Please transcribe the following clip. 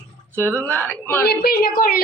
ചെറുനാരങ്ങ. ഇനി പിന്നെ കൊള്ളു.